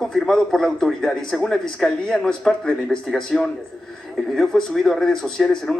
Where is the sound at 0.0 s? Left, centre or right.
Centre.